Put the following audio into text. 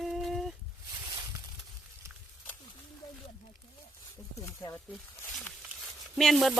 เป็นเสียงแถวติ แม่นเบิด